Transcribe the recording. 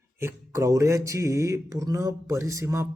एक क्रौर्याची पूर्ण परिसीमा.